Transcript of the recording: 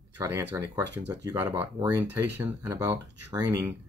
Try to answer any questions that you got about orientation and about training.